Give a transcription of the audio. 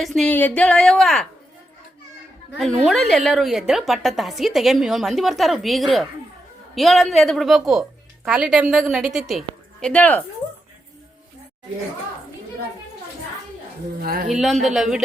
ಸ್ನೇಹ, ಎದ್ದೇಳ ಯವ್ವ. ಅಲ್ಲಿ ನೋಡಲ್ಲಿ ಎಲ್ಲರೂ ಎದ್ದೇಳ ಪಟ್ಟ ಹಾಸಿಗೆ ತೆಗೆಮ್ಮಿ. ಏಳು ಮಂದಿ ಬರ್ತಾರ ಬೀಗ್ರು. ಏಳಂದ್ರೆ ಎದ್ದು ಬಿಡ್ಬೇಕು, ಖಾಲಿ ಟೈಮ್ದಾಗ ನಡಿತೈತಿ. ಎದ್ದೇಳು. ಇಲ್ಲೊಂದು ಲವಿ.